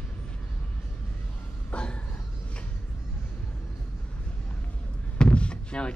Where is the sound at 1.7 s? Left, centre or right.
Left.